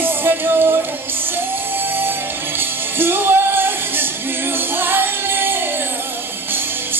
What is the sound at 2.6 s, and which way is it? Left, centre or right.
Music, right.